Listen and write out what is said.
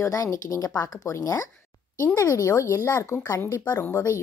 தான் இன்றைக்கி நீங்கள் பார்க்க போகிறீங்க. இந்த வீடியோ எல்லாருக்கும் கண்டிப்பாக ரொம்பவே